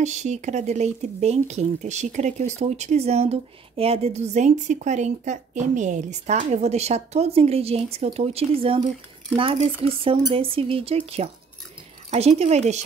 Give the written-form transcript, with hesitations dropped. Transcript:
Xícara de leite bem quente. A xícara que eu estou utilizando é a de 240 ml, tá? Eu vou deixar todos os ingredientes que eu tô utilizando na descrição desse vídeo aqui, ó. A gente vai deixar